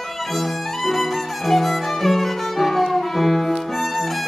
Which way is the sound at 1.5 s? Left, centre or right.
Centre.